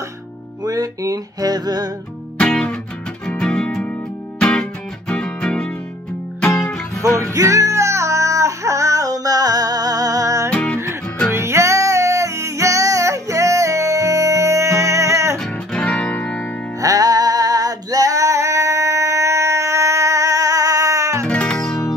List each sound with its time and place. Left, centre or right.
0.7 s a sound: right
2.3 s music: centre
7.0 s music: right
10.5 s music: centre
11.3 s music: right
15.3 s music: centre
16.8 s female singing: right
21.3 s music: centre